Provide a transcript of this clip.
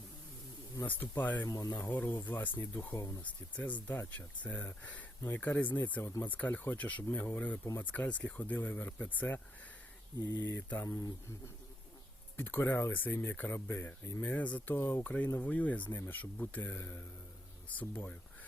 Наступаємо на горло власній духовності. Це здача. Це, ну, яка різниця? От Мацкаль хоче, щоб ми говорили по-мацкальськи, ходили в РПЦ і там підкорялися їм як раби. І ми зато Україна воює з ними, щоб бути собою.